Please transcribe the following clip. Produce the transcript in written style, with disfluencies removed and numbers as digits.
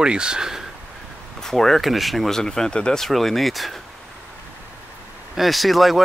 40s, before air conditioning was invented. That's really neat. And I see, like,